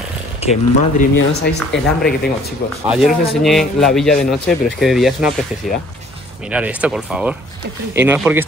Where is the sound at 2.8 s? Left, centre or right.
Centre.